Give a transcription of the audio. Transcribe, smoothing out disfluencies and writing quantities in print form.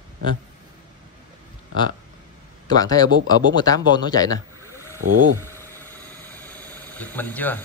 Đó. Các bạn thấy ở 48V nó chạy nè. Ồ, giật mình chưa?